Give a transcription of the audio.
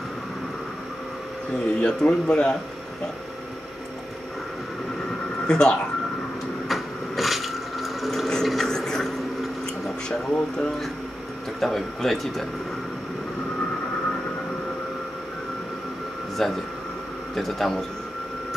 Я твой брат. Так давай, куда идти-то? Сзади. Где-то там вот.